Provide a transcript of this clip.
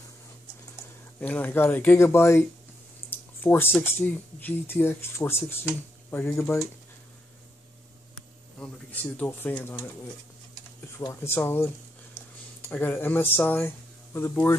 And I got a Gigabyte 460 GTX 460 by Gigabyte. I don't know if you can see the dual fans on it, but it's rocking solid. I got an MSI motherboard.